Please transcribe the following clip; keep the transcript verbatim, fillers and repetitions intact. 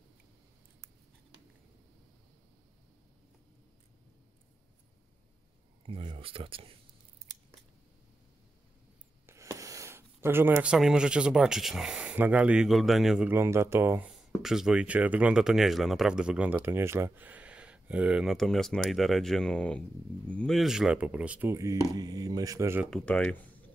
No i ostatni. Także no jak sami możecie zobaczyć, no, na Gali i Goldenie wygląda to przyzwoicie, wygląda to nieźle, naprawdę wygląda to nieźle. Natomiast na Idaredzie no, no jest źle po prostu i, i myślę, że tutaj